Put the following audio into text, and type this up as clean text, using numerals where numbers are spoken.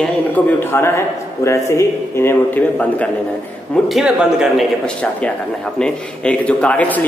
है, इनको भी उठाना है और ऐसे ही इन्हें मुट्ठी में बंद कर लेना है। मुट्ठी में बंद करने के पश्चात क्या करना है, आपने एक जो कागज।